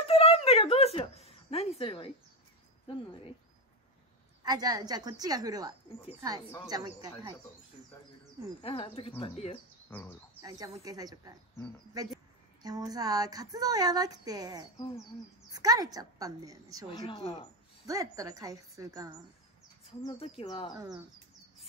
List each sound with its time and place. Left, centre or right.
0.0 s a sound: left
4.4 s a woman's voice: centre
8.6 s speech: left
9.8 s speech: centre
10.4 s a woman's voice: centre
16.9 s speech: centre
17.8 s a woman's voice: centre
20.0 s speech: left